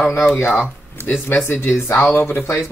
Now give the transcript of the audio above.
Don't know, y'all. This message is all over the place.